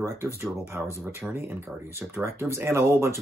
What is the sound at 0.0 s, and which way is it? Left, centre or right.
Speech, right.